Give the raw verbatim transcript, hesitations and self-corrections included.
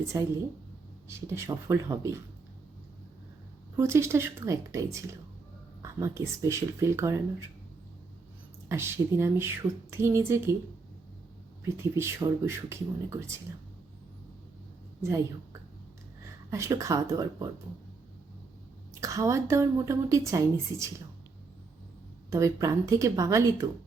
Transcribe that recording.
চাইলে সেটা সফল হবেই। প্রচেষ্টা শুধু একটাই ছিল, আমাকে স্পেশাল ফিল করানোর। আর সেদিন আমি সত্যিই নিজেকে পৃথিবীর সর্বসুখী মনে করছিলাম। যাই হোক, আসলো খাওয়া দাওয়ার পর্ব। খাওয়ার দাওয়ার মোটামুটি চাইনিজই ছিল, তবে প্রাণ থেকে বাঙালি তো।